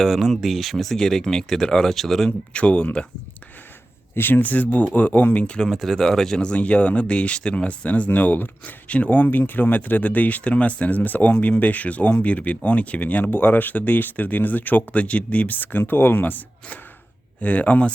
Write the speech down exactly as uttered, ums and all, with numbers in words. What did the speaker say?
Yağının değişmesi gerekmektedir araçların çoğunda. E şimdi siz bu on bin kilometrede aracınızın yağını değiştirmezseniz ne olur? Şimdi on bin kilometrede değiştirmezseniz mesela on bin beş yüz, on bir bin, on iki bin, yani bu araçta değiştirdiğinizde çok da ciddi bir sıkıntı olmaz. E, ama